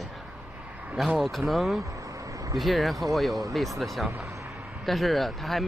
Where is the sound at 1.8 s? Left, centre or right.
Right.